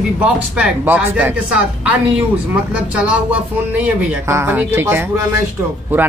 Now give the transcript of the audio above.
Box pack, charger के साथ, unused, मतलब चला हुआ फोन नहीं है भैया, कंपनी के पास पुराना स्टॉक।